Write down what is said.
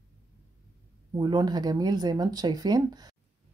ولونها جميل زي ما أنتم شايفين.